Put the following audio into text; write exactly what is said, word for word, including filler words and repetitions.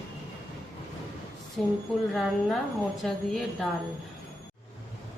Simple রান্না, মোচা দিয়ে ডাল।